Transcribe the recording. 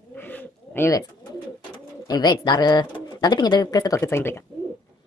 Înveți. Înveți, dar depinde de crescător cât se implică.